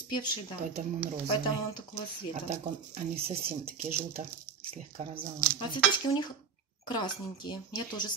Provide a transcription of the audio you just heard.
Спевший, да. Поэтому он розовый. Поэтому он такого цвета. А так они совсем такие желто, слегка розоватые. А цветочки у них красненькие. Я тоже.